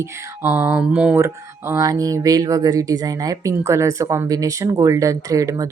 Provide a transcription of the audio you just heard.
मोर आणि वेल वगैरे डिझाईन आहे. पिंक कलरचं combination golden thread मधून.